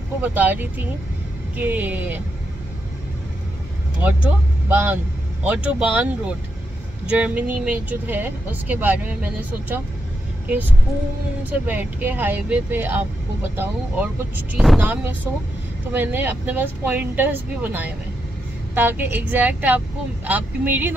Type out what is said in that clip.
आपको बता रही थी कि ऑटोबान रोड जर्मनी में जो है उसके बारे में मैंने सोचा कि सुकून से बैठ के हाईवे पे आपको बताऊं और कुछ चीज़ ना मिस हो तो मैंने अपने पास पॉइंटर्स भी बनाए हुए ताकि एग्जैक्ट आपको आपकी मेरी।